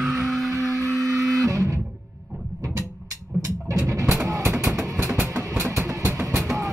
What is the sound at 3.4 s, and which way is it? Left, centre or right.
Music, right.